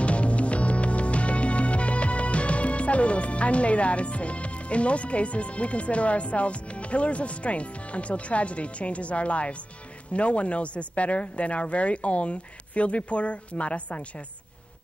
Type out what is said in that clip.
Saludos, I'm Leyda Arce. In most cases, we consider ourselves pillars of strength until tragedy changes our lives. No one knows this better than our very own field reporter, Mara Sanchez.